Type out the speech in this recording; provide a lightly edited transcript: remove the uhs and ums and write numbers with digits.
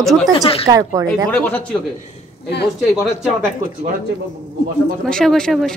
অযথা চিৎকার করে। ধরে বসাচ্ছি ওকে, এই বসছে, এই বসাচ্ছে, আমার ব্যাক করছি, বসাচ্ছে, বসা বসা বসা বসা।